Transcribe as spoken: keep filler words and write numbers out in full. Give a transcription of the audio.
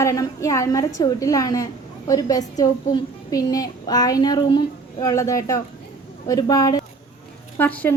കാരണം ഈ ആൽമര ചുവട്ടിലാണ് ഒരു ബസ് സ്റ്റോപ്പും പിന്നെ വായന റൂമും ഉള്ളത് കേട്ടോ. ഒരുപാട് വർഷങ്ങൾ.